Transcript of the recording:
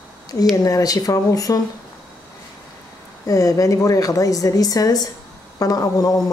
Yiyenlere şifa bulsun. Beni buraya kadar izlediyseniz bana abone olmayı